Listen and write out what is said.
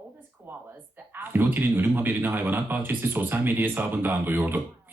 Lottie'nin ölüm haberini hayvanat bahçesi sosyal medya hesabından duyurdu.